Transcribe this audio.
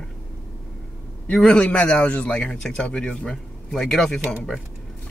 You really mad that I was just liking her TikTok videos, bro? Like, get off your phone, bro.